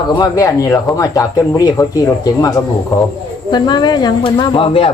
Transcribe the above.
ก็มาแว่นี่แหละเขามาจากชลบุรีเขาขี่รถเก๋งมากับลูกเขา เพิ่นมาแว่หยังเพิ่นมาบอก มาแว่